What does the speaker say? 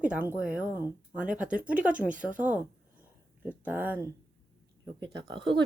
난 거예요. 안에 봤더니 뿌리가 좀 있어서 일단 여기다가 흙을.